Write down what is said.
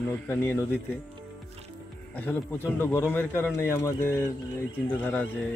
নৌকা নিয়ে নদীতে। আসলে প্রচন্ড গরমের কারণেই আমাদের এই চিন্তাধারা যে।